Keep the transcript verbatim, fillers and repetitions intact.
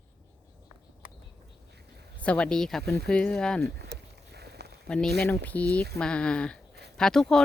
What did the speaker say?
สวัสดีค่ะเพื่อนๆ วันนี้แม่น้องพีคมา พาทุกคน